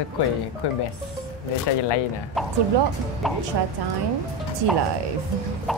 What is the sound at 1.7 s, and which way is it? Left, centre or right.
Speech, left.